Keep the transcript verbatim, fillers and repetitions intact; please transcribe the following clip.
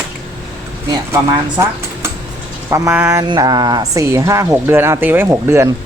เนี่ยประมาณสัก ประมาณอ่าสี่ห้าหกเดือนเอาตีไว้ หก เดือน